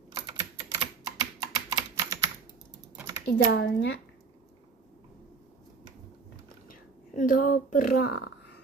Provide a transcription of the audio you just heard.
Idealnie. Dobra.